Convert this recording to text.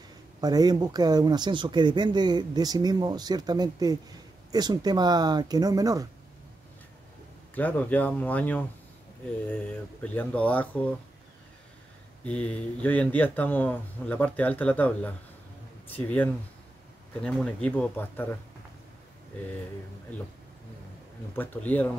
Para ir en búsqueda de un ascenso que depende de sí mismo, ciertamente es un tema que no es menor. Claro, llevamos años peleando abajo y hoy en día estamos en la parte alta de la tabla. Si bien tenemos un equipo para estar en un puesto líder.